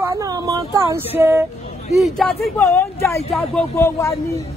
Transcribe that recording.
Àwa náà mọ tá à ń ṣe. Ìjà tí Ìgbòho ń jà, ìjà gbogbo wa ni.